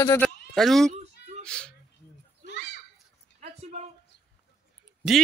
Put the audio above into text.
Ça joue. Là-dessus, le ballon. 10.